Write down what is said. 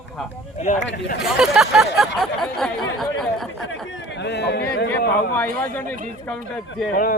હા. અરે, discount જ છે. આ તમે જે આવ્યા છો ને, તમે જે ભાવમાં આવ્યા છો ને, ડિસ્કાઉન્ટ જ છે.